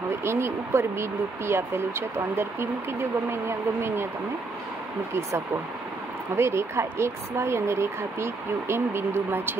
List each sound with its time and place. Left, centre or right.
0.1 s speech: right
6.3 s speech: right